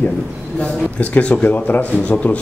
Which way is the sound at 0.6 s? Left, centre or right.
Left.